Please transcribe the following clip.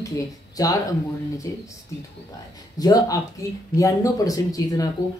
के 4 अंगुल नीचे स्थित होता है। यह आपकी 99% चेतना को